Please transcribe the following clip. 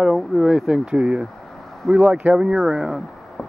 I don't do anything to you. We like having you around.